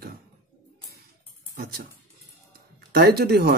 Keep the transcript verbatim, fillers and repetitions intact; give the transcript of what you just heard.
আচ্ছা, তাই যদি হয়।